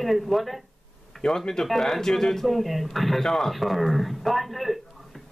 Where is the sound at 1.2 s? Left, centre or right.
Left.